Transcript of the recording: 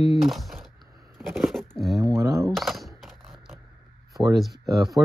And what else? For